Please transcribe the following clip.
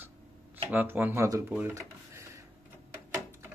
Slot 1 motherboard.